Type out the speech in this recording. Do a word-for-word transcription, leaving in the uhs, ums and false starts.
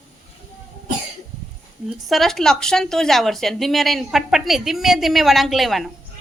સરસ લખશો ને તો જ આવડશે. ધીમે રહીને, ફટફટ નહીં, ધીમે ધીમે વળાંક લેવાનો.